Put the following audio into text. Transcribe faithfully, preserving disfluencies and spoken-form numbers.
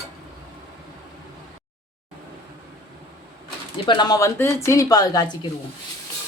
இப்போ நம்ம வந்து சீனி பாகு காய்ச்சிக்கிடுவோம்.